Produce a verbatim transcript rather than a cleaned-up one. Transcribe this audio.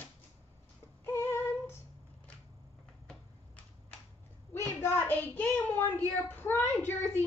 And we've got a Game Worn Gear Prime Jersey.